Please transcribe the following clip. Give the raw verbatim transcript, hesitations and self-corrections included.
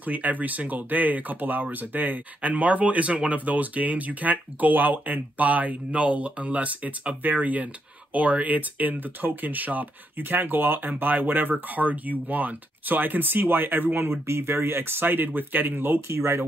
Every single day, a couple hours a day. And Marvel isn't one of those games. You can't go out and buy Knull unless it's a variant or it's in the token shop. You can't go out and buy whatever card you want. So I can see why everyone would be very excited with getting Loki right away.